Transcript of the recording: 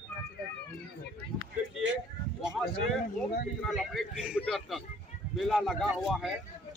देखिए वहाँ से कितना लंबा 1 किलोमीटर तक मेला लगा हुआ है।